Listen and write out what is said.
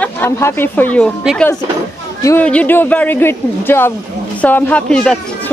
I'm happy for you because you do a very good job. So I'm happy that.